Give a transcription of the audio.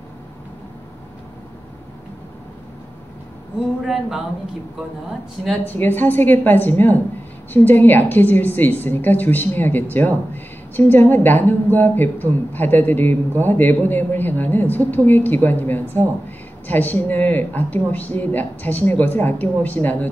우울한 마음이 깊거나 지나치게 사색에 빠지면 심장이 약해질 수 있으니까 조심해야겠죠. 심장은 나눔과 베품, 받아들임과 내보냄을 행하는 소통의 기관이면서 자신의 것을 아낌없이 나눠.